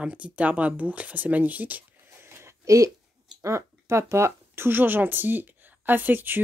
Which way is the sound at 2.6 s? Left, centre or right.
Right.